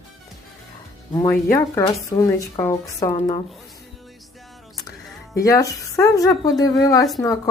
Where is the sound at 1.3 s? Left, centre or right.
Centre.